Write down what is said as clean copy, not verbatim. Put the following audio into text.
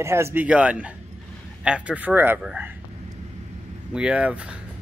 It has begun after forever. We have